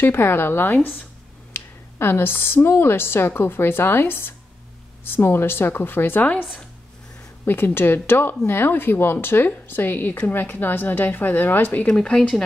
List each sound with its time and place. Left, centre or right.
0.0 s a woman's voice: left
1.5 s finger snapping: left
2.8 s a woman's voice: left
7.4 s a woman's voice: left
11.9 s speech: centre